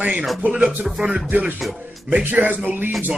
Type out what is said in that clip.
Lane or pull it up to the front of the dealership. Make sure it has no leaves on.